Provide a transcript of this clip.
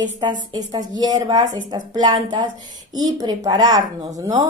Estas hierbas, estas plantas y prepararnos, ¿no?